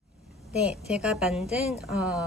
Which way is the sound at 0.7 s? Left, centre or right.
Centre.